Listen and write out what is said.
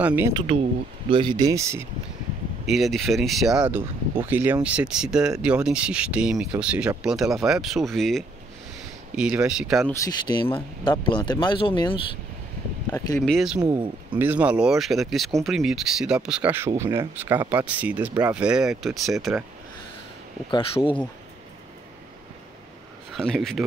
Funcionamento do Evidence, ele é diferenciado porque ele é um inseticida de ordem sistêmica, ou seja, a planta ela vai absorver e ele vai ficar no sistema da planta. É mais ou menos aquele mesma lógica daqueles comprimidos que se dá para os cachorros, né? Os carrapaticidas, Bravecto, etc. O cachorro, ali os dois.